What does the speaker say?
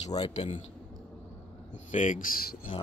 Ripen the figs.